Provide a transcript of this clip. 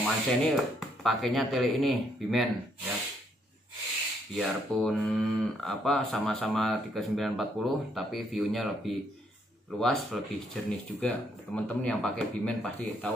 Manse ini pakainya tele ini Bimen ya. Biarpun apa sama-sama 3940 tapi view-nya lebih luas, lebih jernih juga. Teman-teman yang pakai Bimen pasti tahu.